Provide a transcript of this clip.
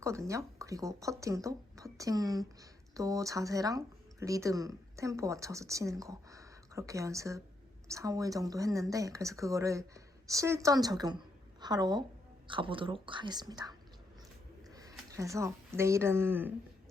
했거든요. 그리고 퍼팅도 자세랑 리듬, 템포 맞춰서 치는 거 그렇게 연습 4, 5일 정도 했는데 그래서 그거를 실전 적용하러 가보도록 하겠습니다. 그래서 내일은